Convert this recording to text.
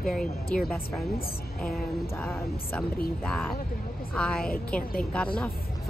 Very dear best friends, and somebody that I can't thank God enough.